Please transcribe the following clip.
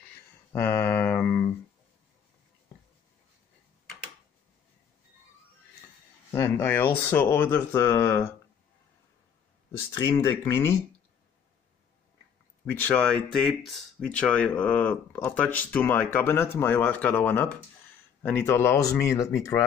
And I also ordered the Stream Deck Mini, which I taped, which I attached to my cabinet, my Arcada One Up, and it allows me, let me try.